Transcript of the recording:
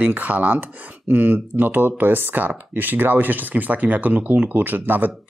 Haaland, no to jest skarb. Jeśli grałeś jeszcze z kimś takim jak Nkunku, czy nawet